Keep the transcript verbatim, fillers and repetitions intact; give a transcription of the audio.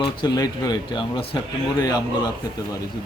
হচ্ছে late variety, আমরা সেপ্টেম্বরে এই আমগুলো খেতে পারি। যদি।